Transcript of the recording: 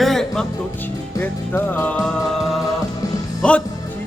내 맘도 취했다. 어찌.